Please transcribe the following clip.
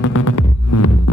(no speech)